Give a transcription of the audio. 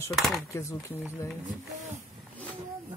Вообще никакие звуки не издает.